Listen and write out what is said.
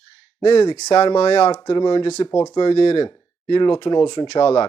Ne dedik? Sermaye arttırımı öncesi portföy değerin bir lotun olsun Çağlar.